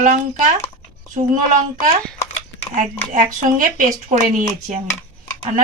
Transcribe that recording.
লঙ্কা, শুকনো লঙ্কা একসঙ্গে পেস্ট করে নিয়েছি আমি। আপনারা।